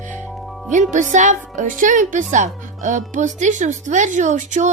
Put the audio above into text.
Він писав, що він писав? Постишев стверджував, що